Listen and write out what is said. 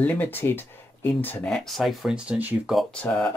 Limited internet, say for instance you've got